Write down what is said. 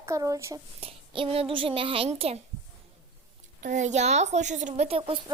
Коротше, і воно дуже м'ягеньке. Я хочу зробити якусь.